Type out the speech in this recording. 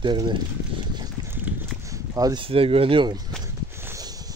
Hadi size güveniyorum.